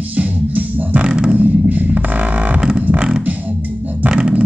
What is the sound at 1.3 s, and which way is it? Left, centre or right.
Music, right.